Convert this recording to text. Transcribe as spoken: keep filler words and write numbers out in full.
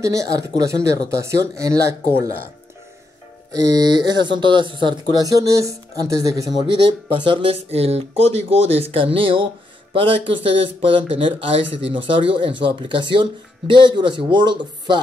Tiene articulación de rotación en la cola. Eh, esas son todas sus articulaciones. Antes de que se me olvide pasarles el código de escaneo para que ustedes puedan tener a ese dinosaurio en su aplicación de Jurassic World.